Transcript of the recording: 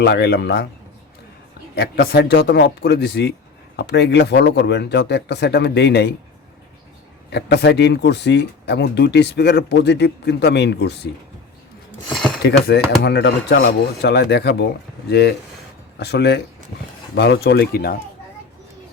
লাগাইলাম না। একটা সাইড যেহেতু আমি অফ করে দিছি, আপনারা এগুলো ফলো করবেন। যেহেতু একটা সাইড আমি দেই নাই, একটা সাইড ইন করছি এবং দুইটি স্পিকারের পজিটিভ কিন্তু আমি ইন করছি, ঠিক আছে। এখন এটা আমি চালাবো, চালায় দেখাবো যে আসলে ভালো চলে কি না।